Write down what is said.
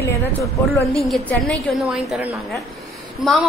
இல்லை ஏதாச்சும் ஒரு பொருள் வந்து இங்கே சென்னைக்கு வந்து வாங்கி தரேன்னாங்க. மாமா.